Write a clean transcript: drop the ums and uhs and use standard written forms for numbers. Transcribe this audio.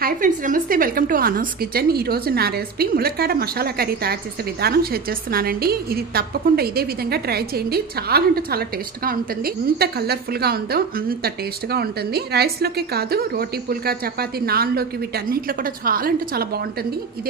Hi friends, నమస్తే. Welcome to Anu's kitchen. ఈరోజు నా రెసిపీ ములక్కాడ మసాలా కర్రీ తయారు చేసే విధానం షేర్ చేస్తున్నానండి. ఇది తప్పకుండా ఇదే విధంగా ట్రై చేయండి. చాలా అంటే చాలా టేస్ట్గా ఉంటుంది. ఎంత కలర్ఫుల్గా ఉందో అంత టేస్ట్గా ఉంటుంది. రైస్లోకి కాదు, రోటీ, పుల్కా, చపాతీ, నాన్లోకి వీటన్నిటిలో కూడా చాలా అంటే చాలా బాగుంటుంది. ఇదే.